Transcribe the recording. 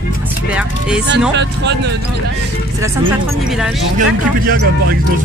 Super. Et sinon, patronne du village. C'est la sainte patronne du village. On regarde Wikipédia quand même, par exemple.